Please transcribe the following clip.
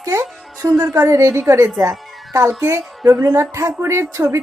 সুন্দর করে রেডি করে যা। কালকে রবীন্দ্রনাথ ঠাকুরের ছবি।